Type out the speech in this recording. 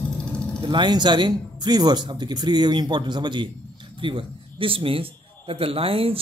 The lines are in free verse. अब देखिए, free important समझिए, free verse. This means that the lines